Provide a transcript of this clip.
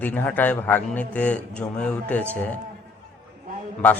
দিনহাটায় ভাগ্নিতে জমে উঠেছে।